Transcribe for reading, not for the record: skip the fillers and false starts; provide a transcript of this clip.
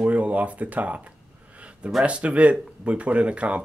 Oil off the top. The rest of it, we put in a compost.